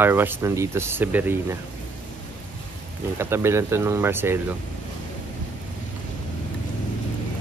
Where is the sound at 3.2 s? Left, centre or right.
Centre.